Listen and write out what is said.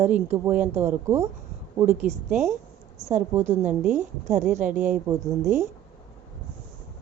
ఇంకిపోయేంత వరకు ఉడికిస్తే సరిపోతుందండి. Curry ready అయిపోతుంది.